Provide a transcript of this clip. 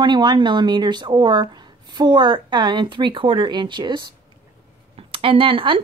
21 millimeters or 4 3/4 inches. And then